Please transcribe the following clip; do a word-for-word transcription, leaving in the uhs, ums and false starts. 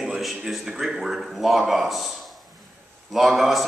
English is the Greek word logos. Logos.